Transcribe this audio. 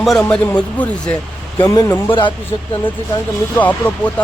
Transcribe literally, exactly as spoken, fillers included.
Number અમારી મજબૂરી છે કે અમે નંબર આપી શકતા નથી, કારણ કે મિત્રો, આપણો પોતાનો.